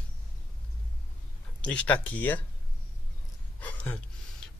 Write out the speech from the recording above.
Estaquia.